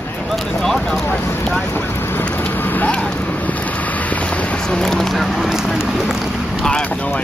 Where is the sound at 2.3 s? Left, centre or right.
Left.